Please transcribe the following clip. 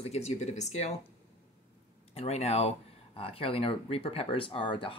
That gives you a bit of a scale. And right now, Carolina Reaper peppers are the